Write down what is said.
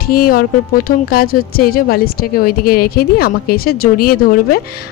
উঠিয়ে অর্কর প্রথম কাজ হচ্ছে এই যে বালিশটাকে ওইদিকে রেখে দিয়ে আমাকে এসে জড়িয়ে ধরবে।